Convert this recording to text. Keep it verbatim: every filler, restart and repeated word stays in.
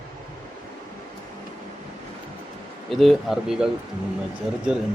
ഇത് അറബികൾ തിന്നുന്ന ജർജർ എന്ന്.